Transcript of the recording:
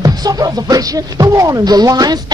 Self-preservation, no warning, reliance.